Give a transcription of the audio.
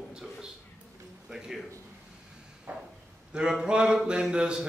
To us. Thank you. There are private lenders.